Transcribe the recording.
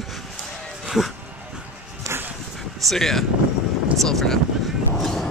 So yeah, that's all for now.